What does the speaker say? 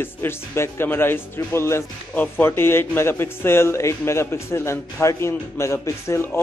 Its back camera is triple lens of 48 megapixel, 8 megapixel and 13 megapixel.